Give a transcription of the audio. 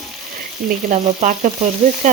இன்றைக்கி நம்ம பார்க்க போகிறது.